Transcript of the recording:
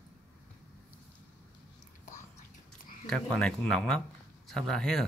Các quả này cũng nóng lắm, sắp ra hết rồi.